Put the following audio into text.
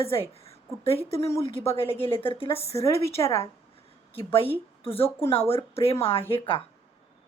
आहे. कुठंही तुम्ही मुलगी बघायला गेले तर तिला सरळ विचारा की बाई, तुझं कुणावर प्रेम आहे का?